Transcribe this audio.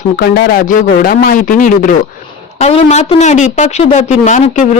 ಮುಖಂಡ ರಾಜೇಗೌಡ ಮಾಹಿತಿ ನೀಡಿದರು. ಅವರು ಮಾತನಾಡಿ, ಪಕ್ಷದ ತೀರ್ಮಾನಕ್ಕೆ.